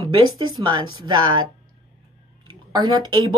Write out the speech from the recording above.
Businessmen that are not able